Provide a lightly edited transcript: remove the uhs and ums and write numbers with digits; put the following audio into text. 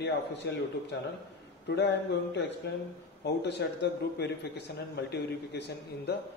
Official YouTube channel. Today I am going to explain how to set the group verification and multi verification in the